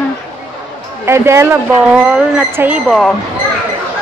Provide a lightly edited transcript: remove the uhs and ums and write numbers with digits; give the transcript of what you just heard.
Available na table.